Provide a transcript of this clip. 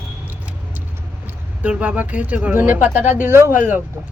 তোর বাবা খেয়েছে গরম? ধনে পাতাটা দিলেও ভালো লাগতো।